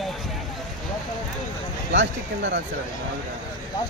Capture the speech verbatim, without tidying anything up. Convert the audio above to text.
Plastic కింద రాస్తారు అది మామూలుగా.